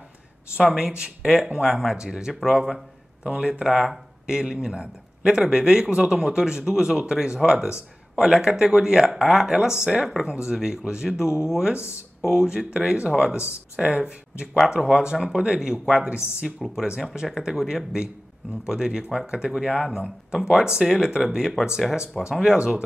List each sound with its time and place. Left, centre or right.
0.6 s speech: centre
3.3 s speech: centre
3.6 s speech: centre